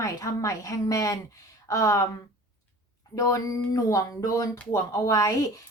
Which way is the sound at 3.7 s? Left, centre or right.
Left.